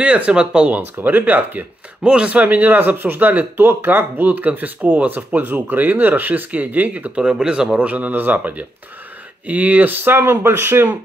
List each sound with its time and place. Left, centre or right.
0.0 s speech: right
1.0 s a man's voice: right
2.0 s a man's voice: right
7.2 s speech: centre
7.9 s a man's voice: right